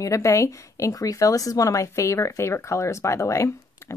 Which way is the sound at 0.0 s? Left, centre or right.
Left.